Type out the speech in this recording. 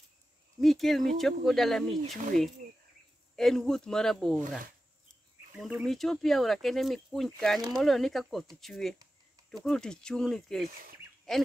Mikel michop go dala michwe, en wuoth marabora. Mondo mi ichop e aora kende mikuny kanyo moloyo ni ka koth chwe to koro tich chung' nikech.